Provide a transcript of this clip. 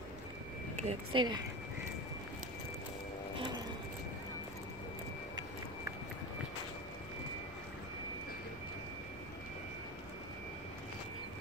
Good, stay there.